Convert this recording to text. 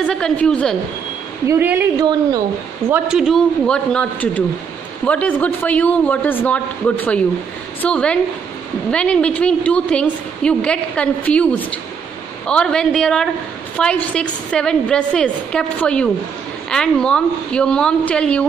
Is a confusion. You really don't know what to do, what not to do, what is good for you, what is not good for you. So when in between two things you get confused, or when there are 5, 6, 7 dresses kept for you and your mom tell you.